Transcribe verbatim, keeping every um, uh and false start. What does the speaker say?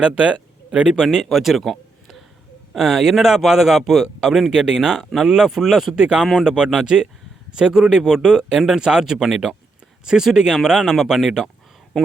இடத்த ரெடி பண்ணி வச்சுருக்கோம். என்னடா பாதுகாப்பு அப்படின்னு கேட்டிங்கன்னா, நல்லா ஃபுல்லாக சுற்றி காம்பவுண்டை பண்ணாச்சு, செக்யூரிட்டி போட்டு என்ட்ரன்ஸ் ஆர்ச் பண்ணிட்டோம், சிசிடிவி கேமரா நம்ம பண்ணிட்டோம். உங்கள்.